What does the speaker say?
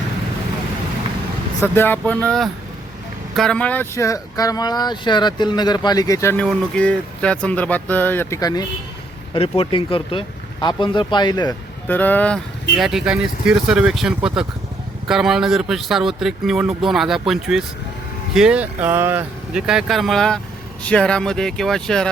सध्या आपण करमाळा शहरातील नगरपालिकेच्या निवडणुकीच्या संदर्भात या ठिकाणी रिपोर्टिंग करतोय. आपण जर पाहिलं तर या ठिकाणी स्थिर सर्वेक्षण पथक करमाळा नगर परिषद सार्वत्रिक निवडणूक 2025 हे जे काय करमाळा शहरामध्ये किंवा शहरात.